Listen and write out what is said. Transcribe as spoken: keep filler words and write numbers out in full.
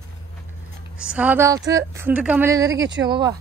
Sağda altı fındık ameleleri geçiyor baba.